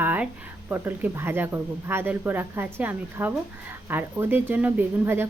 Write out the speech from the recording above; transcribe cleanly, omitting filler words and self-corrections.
আর পটলকে ভাজা করব। ভাত অল্প রাখা আছে, আমি খাবো। আর ওদের জন্য বেগুন ভাজা।